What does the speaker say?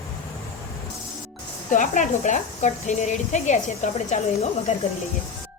તો આપણા ઢોકળા કટ થઈને રેડી થઈ ગયા છે, તો આપણે ચાલો એનો વઘાર કરી લઈએ.